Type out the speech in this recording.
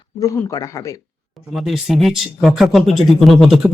গ্রহণ করা হবে। আমাদের সি বিচ রক্ষাকল্পে যদি কোনো পদক্ষেপ।